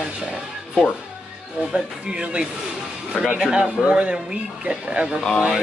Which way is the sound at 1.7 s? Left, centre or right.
Centre.